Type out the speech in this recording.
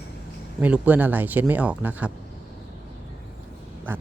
ไม่รู้เปื้อนอะไรเช็ดไม่ออกนะครับ